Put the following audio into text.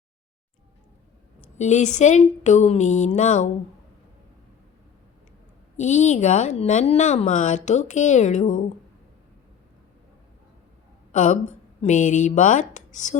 Listen to me now. ಈಗ ನನ್ನ ಮಾತು ಕೇಳು. अब मेरी बात सुन.